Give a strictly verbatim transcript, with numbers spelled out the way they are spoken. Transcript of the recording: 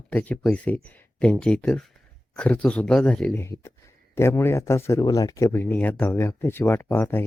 हप्त्याचे पैसे त्यांच्या इथं खर्चसुद्धा झालेले आहेत. त्यामुळे आता सर्व लाडक्या बहिणी ह्या दहाव्या हप्त्याची वाट पाहत आहेत.